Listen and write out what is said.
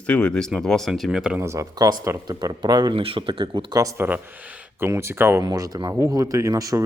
Десь на 2 см назад. Кастер тепер правильний. Що таке кут кастера? Кому цікаво, можете нагуглити і на що.